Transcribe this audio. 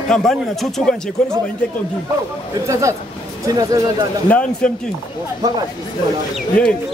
Hambani ngathuthuka nje khona izoba into eqondile. Thina senza Lani semtini. Yes.